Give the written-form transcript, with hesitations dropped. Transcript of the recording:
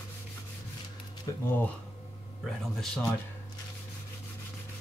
A bit more red on this side.